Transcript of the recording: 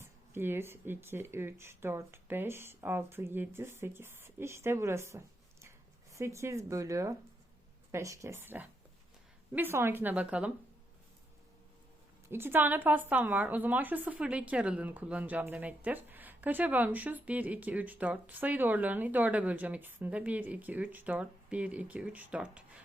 1, 2, 3, 4, 5, 6, 7, 8. İşte burası. 8 bölü 5 kesre. Bir sonrakine bakalım. İki tane pastam var. O zaman şu 0 ile 2 aralığını kullanacağım demektir. Kaça bölmüşüz? 1, 2, 3, 4. Sayı doğrularını 4'e böleceğim ikisini de. 1, 2, 3, 4, 1, 2, 3, 4.